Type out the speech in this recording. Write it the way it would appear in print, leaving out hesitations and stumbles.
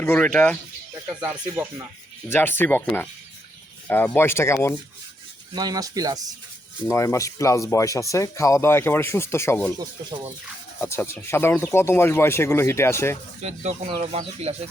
গরু এটা? একটা জার্সি বকনা। জার্সি বকনা। বয়সটা কেমন? 9 মাস প্লাস। 9 মাস প্লাস বয়স আছে। খাওয়া দাওয়া একেবারে সুস্থ সবল। সুস্থ সবল। আচ্ছা আচ্ছা, সাধারণত কত মাস বয়সে এগুলো হিটে আসে? 14-15 মাসে প্লাস।